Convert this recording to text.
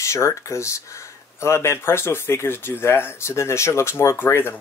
Shirt, because a lot of Banpresto figures do that, so then the shirt looks more gray than